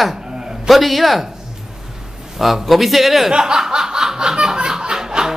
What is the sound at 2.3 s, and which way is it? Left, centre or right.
Speech, centre.